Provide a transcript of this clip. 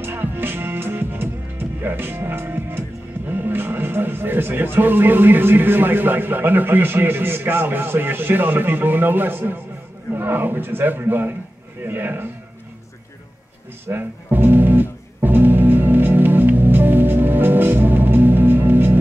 You guys are not. No, we're not. Seriously, you're totally elitist. You feel like unappreciated scholars, so you're shit on the people who know lessons. No. Which is everybody. Yeah. It's sad.